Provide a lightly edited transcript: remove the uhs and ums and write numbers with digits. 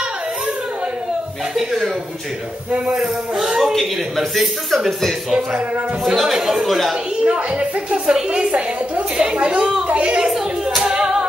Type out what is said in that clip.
Me tiro de hago puchero. Me muero, me muero. ¿Vos qué querés, Mercedes Sosa, Mercedes Sosa? Me muero, no, me muero. Si no me pongo la... No, el efecto sorpresa, que de pronto aparezca ahí.